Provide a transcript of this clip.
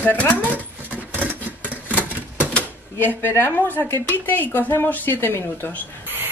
Cerramos y esperamos a que pite y cocemos 7 minutos.